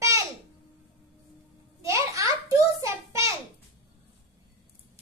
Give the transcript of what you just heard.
There are two sepal.